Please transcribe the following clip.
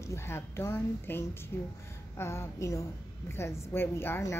You have done. Thank you. Because where we are now.